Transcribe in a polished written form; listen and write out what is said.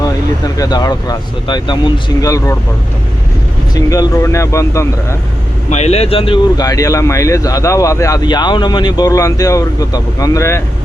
ಇಲ್ಲಿ ತನಕ ಧಾರವಾಡ ಕ್ರಾಸ್ ಆಯ್ತಾ. ಮುಂದೆ ಸಿಂಗಲ್ ರೋಡ್ ಬರುತ್ತೆ. ಸಿಂಗಲ್ ರೋಡ್ನ್ಯಾಗ ಬಂತಂದ್ರೆ ಮೈಲೇಜ್ ಅಂದ್ರೆ ಇವ್ರ ಗಾಡಿ ಎಲ್ಲ ಮೈಲೇಜ್ ಅದಾವ. ಅದೇ ಅದು ಯಾವ ನಮೂನಿ ಬರಲ್ಲ ಅಂತ ಅವ್ರಿಗೆ ಗೊತ್ತಾಗ್ಬೇಕು. ಅಂದರೆ.